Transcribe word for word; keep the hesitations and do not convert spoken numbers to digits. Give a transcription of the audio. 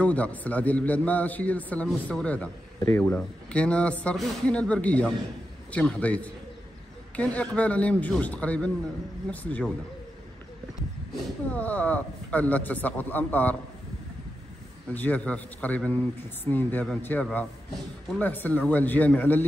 الجودة، السلعة ديال البلاد ماشي هي السلعة المستورده. ولا كاينه السردي وكاينه البرقيه تيمحضيت، كاين إقبال عليهم بجوج تقريبا نفس الجودة. آه، قلة تساقط الأمطار، الجفاف تقريبا ثلاث سنين دابا متابعه، والله يحسن العوال الجامع على اللي.